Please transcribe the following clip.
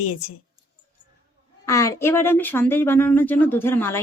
দিয়েছে। আর এবারে আমি সন্দেশ বানানোর জন্য দুধের মালাই।